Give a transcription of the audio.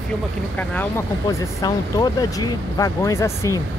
Filmo aqui no canal uma composição toda de vagões assim.